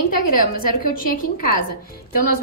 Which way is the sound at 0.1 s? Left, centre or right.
Left.